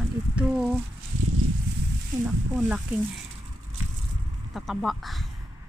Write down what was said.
Ito. Ay, naku, laking tataba.